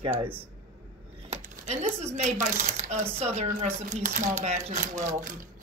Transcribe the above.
Guys. And this is made by Southern Recipe Small Batch as well.